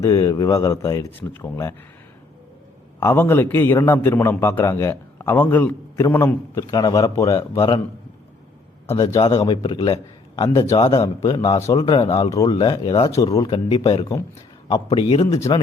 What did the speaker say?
விவாகரத்து ஆயிடுச்சுன்னு வச்சுக்கோங்களேன். அவங்களுக்கு இரண்டாம் திருமணம் பார்க்குறாங்க. அவங்க திருமணத்திற்கான வரப்போகிற வரன் அந்த ஜாதக அமைப்பு இருக்குல்ல, அந்த ஜாதக அமைப்பு நான் சொல்கிற 4 ரோலில் ஏதாச்சும் ஒரு ரோல் கண்டிப்பாக இருக்கும். அப்படி இருந்துச்சுன்னா.